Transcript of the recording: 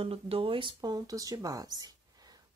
Dois pontos de base.